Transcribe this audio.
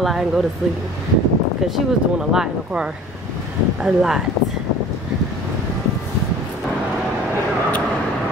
And go to sleep because she was doing a lot in the car. A lot.